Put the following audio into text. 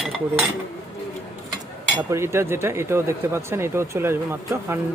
করে। তারপর এটা যেটা, এটাও দেখতে পাচ্ছেন, এটাও চলে আসবে মাত্র।